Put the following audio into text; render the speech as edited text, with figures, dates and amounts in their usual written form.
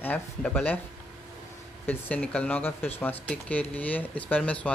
F double F, फिर से निकलना होगा। फिर स्वास्तिक के लिए इस बार मैं।